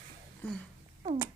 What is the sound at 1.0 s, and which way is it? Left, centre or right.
Cat, centre.